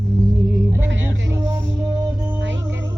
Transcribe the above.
I curry.